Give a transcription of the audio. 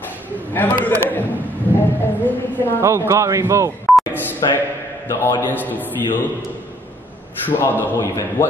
Never do that again. I really cannot. Oh God, Rainbow. Expect the audience to feel throughout the whole event. What